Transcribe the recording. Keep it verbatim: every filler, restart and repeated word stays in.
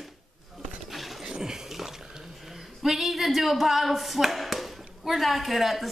We need to do a bottle flip. We're not good at this.